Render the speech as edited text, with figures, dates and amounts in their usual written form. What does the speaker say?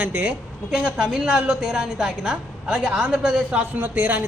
అంటే ముఖ్యంగా తమిళనాడులో తీరాన్ని తాకిన, అలాగే ఆంధ్రప్రదేశ్ రాష్ట్రంలో తీరాన్ని.